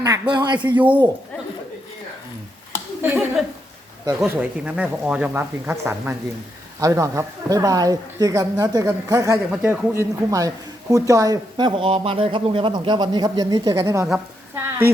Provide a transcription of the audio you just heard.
หนักด้วยห้องไอซียู แต่ก็สวยจริงนะแม่พอยอมรับจริงคัดสรรมาจริงเอาไปนอนครับบ๊ายบายเจอกันนะเจอกันใครๆอยากมาเจอครูอินครูใหม่ครูจอยแม่ผอมาเลยครับโรงเรียนวัดหนองแก้ววันนี้ครับเย็นนี้เจอกันแน่นอนครับ ใช่